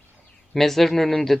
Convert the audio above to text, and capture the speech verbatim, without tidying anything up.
Mezarın önünde